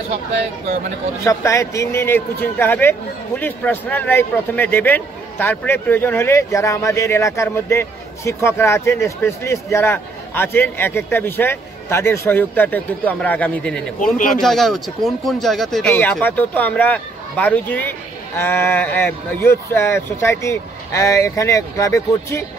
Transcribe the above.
সপ্তাহে মানে সপ্তাহে 3 দিন এই কোচিংটা হবে। পুলিশ পার্সোনালরাই প্রথমে দেবেন, তারপরে প্রয়োজন হলে যারা আমাদের এলাকার মধ্যে শিক্ষকরা আছেন, স্পেশালিস্ট যারা আছেন এক একটা বিষয়ে, তাদের সহযোগিতাটা কিন্তু আমরা আগামী দিনে নেব। কোন কোন জায়গায় হচ্ছে, কোন কোন জায়গাতে এটা এই আপাতত আমরা বারুজীবী ইউথ সোসাইটি এখানে ক্লাবে করছি।